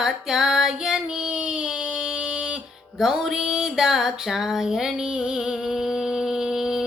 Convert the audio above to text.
Katyayani Gauri Dakshayani.